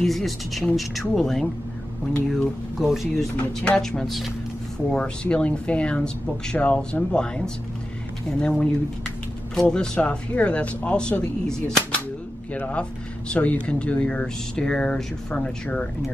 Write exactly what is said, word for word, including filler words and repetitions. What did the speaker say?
Easiest to change tooling when you go to use the attachments for ceiling fans, bookshelves, and blinds. And then when you pull this off here, that's also the easiest to do, get off, so you can do your stairs, your furniture, and your